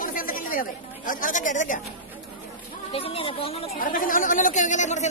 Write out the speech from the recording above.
অন্য লোককে গেলে।